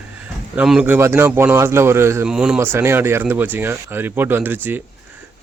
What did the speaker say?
நம்மளுக்கு பார்த்தீங்கன்னா போன வாரத்தில் ஒரு 3 மாதம் சினை ஆடு இறந்து போச்சுங்க. அது ரிப்போர்ட் வந்துருச்சு.